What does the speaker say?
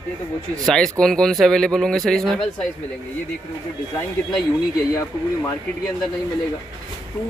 तो वो चीज़ साइज़ कौन कौन से अवेलेबल होंगे सर इसमें? एमएल साइज मिलेंगे। ये देख रहे हो कि डिज़ाइन कितना यूनिक है, ये आपको पूरी मार्केट के अंदर नहीं मिलेगा।